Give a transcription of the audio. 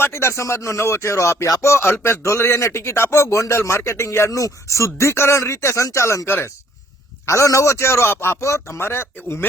પાટીદાર સમાજનો નવો ચહેરો આપી આપો. અલ્પેશ ઢોલરિયાને ટિકિટ આપો. ગોંડલ માર્કેટિંગ યાર્ડનું શુદ્ધિકરણ રીતે સંચાલન કરે છે. હાલો, નવો ચહેરો આપો. તમારે ઉમેદ.